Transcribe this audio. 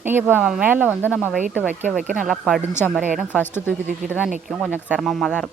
நீங்கள் இப்போ மேலே வந்து நம்ம வெயிட்டு வைக்க வைக்க நல்லா படிஞ்ச மாதிரி ஆகிடும். ஃபஸ்ட்டு தூக்கி தூக்கிட்டு தான் நிற்கும், கொஞ்சம் சிரமமாக தான் இருக்கும்.